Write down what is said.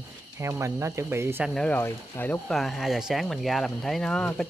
Heo mình nó chuẩn bị sanh nữa rồi. Rồi lúc 2 giờ sáng mình ra là mình thấy nó có.